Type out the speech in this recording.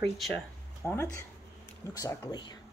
Creature on it. Looks ugly.